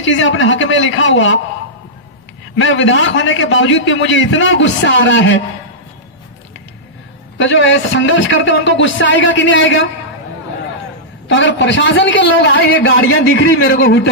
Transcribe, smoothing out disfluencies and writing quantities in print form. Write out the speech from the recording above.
चीजें अपने हक में लिखा हुआ, मैं विधायक होने के बावजूद भी मुझे इतना गुस्सा आ रहा है, तो जो ऐसे संघर्ष करते हैं उनको गुस्सा आएगा कि नहीं आएगा? तो अगर प्रशासन के लोग आए, ये गाड़ियां दिख रही मेरे को।